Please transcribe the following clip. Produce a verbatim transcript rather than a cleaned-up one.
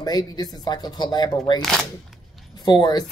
Maybe this is like a collaboration for.